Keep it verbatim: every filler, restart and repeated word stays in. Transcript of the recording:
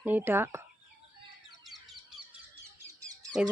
நீட்டாக. இது.